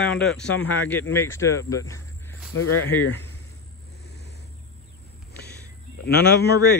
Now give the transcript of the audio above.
Wound up somehow getting mixed up, but look right here. But none of them are ready.